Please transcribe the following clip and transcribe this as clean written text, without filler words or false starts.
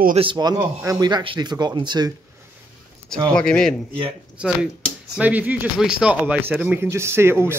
For this one, and we've actually forgotten to plug him in. Yeah. So maybe if you just restart a racehead and we can just see it all.